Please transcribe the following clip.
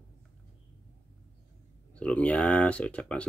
Sebelumnya saya ucapkan.